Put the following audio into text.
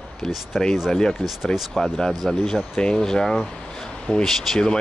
Aqueles três ali, ó, aqueles três quadrados ali já tem já um estilo mais